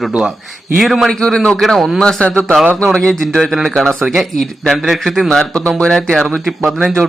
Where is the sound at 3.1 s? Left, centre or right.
Centre.